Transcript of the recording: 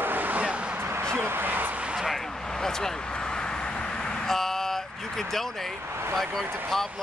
Yeah, to cure cancer. That's right. That's right. You can donate by going to